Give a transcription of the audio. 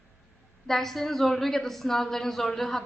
Derslerin zorluğu ya da sınavların zorluğu.